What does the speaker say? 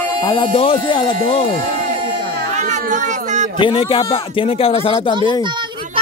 A las 12, a las 2. Tiene que abrazarla también.